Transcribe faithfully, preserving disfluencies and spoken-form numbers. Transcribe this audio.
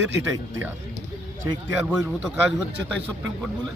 এটা ইখতিয়ার, সেই ইখতিয়ার বহির্ভূত কাজ হচ্ছে, তাই সুপ্রিম কোর্ট বলে।